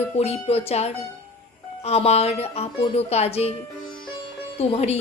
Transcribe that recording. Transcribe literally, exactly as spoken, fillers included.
করি প্রচার আমার আপন কাজে। তোমারই।